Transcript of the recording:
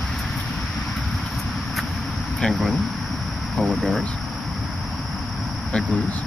Penguin, polar bears, igloos.